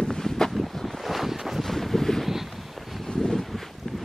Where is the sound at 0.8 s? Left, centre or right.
Centre.